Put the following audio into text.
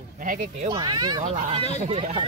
Mày thấy cái kiểu mà cái gọi là.